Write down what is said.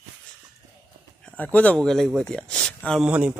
আকৌ যাবগৈ লাগিব এতিয়া আৰম্ভণিৰ পৰা।